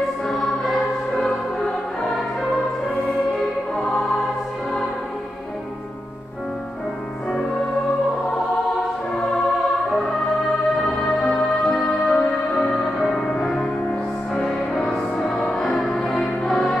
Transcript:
Wisdom and truth will guide your departure.